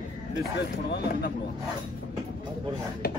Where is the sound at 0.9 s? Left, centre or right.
Left.